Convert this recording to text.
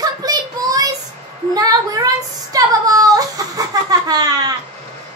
Complete, boys! Now we're unstoppable!